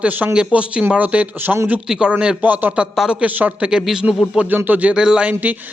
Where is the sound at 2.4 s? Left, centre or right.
Right.